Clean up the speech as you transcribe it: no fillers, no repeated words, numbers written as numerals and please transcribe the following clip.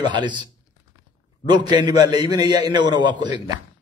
Halis dhulkeenni baa la iibinayaa, innaguna waan ku xignaa.